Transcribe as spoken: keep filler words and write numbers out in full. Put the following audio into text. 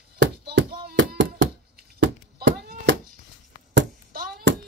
Bum bum. Bum. Bum.